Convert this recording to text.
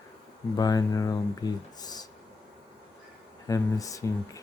Binaural beats, Hemi-Sync.